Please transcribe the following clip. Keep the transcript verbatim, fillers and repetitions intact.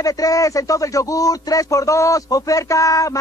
Tres en todo el yogur, tres por dos, oferta.